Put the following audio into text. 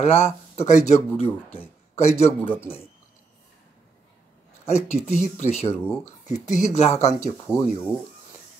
तर काही जग बुडी होत नाही, काही जग बुडत नाही. आणि कितीही प्रेशर हो, कितीही ग्राहकांचे फोन येवो.